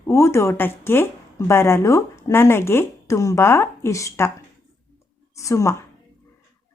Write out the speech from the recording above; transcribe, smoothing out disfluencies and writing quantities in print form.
ಹೂದೋಟಕ್ಕೆ ಬರಲು ನನಗೆ ತುಂಬ ಇಷ್ಟ. ಸುಮ.